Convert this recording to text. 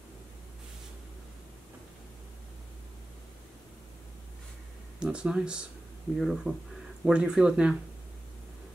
That's nice. Beautiful. Where do you feel it now?